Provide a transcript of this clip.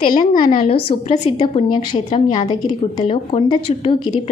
తెలంగాణలో సుప్రసిద్ధ పుణ్యక్షేత్రం యాదగిరిగుట్టలో కొండ చుట్టూ గిరి.